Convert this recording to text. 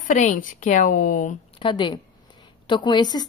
Frente, que é o... Cadê? Tô com esses.